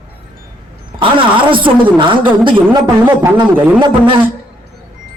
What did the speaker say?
ஆனா அரசு சொன்னது, நாங்க வந்து என்ன பண்ணுமோ பண்ணமுங்க. என்ன பண்ண?